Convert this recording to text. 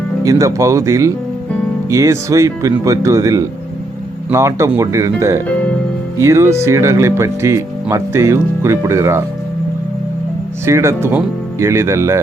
இந்த பகுதியில் இயேசுவை பின்பற்றுவதில் நாட்டம் கொண்டிருந்த இரு சீடர்களை பற்றி மத்தேயு குறிப்பிடுகிறார். சீடத்துவம் எளிதல்ல.